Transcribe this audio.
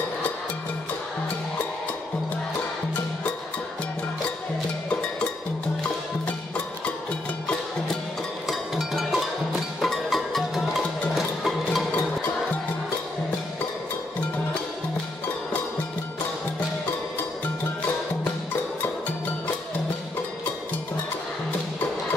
(no speech)